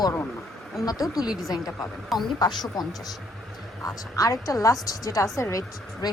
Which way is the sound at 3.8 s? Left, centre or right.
Left.